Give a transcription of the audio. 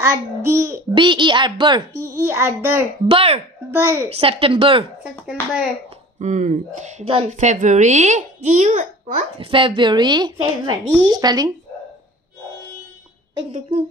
R D. B E R ber. B E R der. Ber. Ber. September. September. John. February. Do you what? February. February. Spelling?